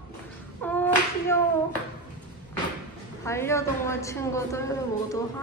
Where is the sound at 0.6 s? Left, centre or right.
Centre.